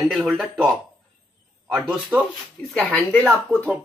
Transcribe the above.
Handle holder top. और दोस्तों इसका हैंडल आपको